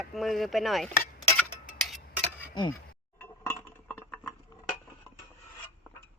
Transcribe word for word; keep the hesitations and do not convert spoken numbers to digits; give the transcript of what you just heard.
มือไปหน่อย อืม